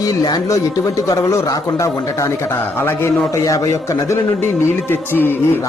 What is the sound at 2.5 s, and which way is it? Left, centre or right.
Speech, left.